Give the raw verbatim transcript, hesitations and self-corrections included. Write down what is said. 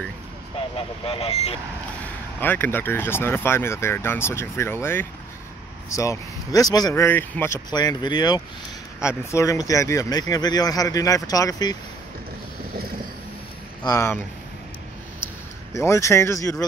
All right, conductor just notified me that they are done switching Frito-Lay. So this wasn't very much a planned video. I've been flirting with the idea of making a video on how to do night photography. Um, the only changes you'd really